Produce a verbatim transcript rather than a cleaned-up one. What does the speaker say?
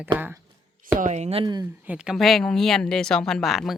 แล้วก็ ซอยเงินเฮ็ดกำแพงโรงเรียนได้สองพันบาทมื้อ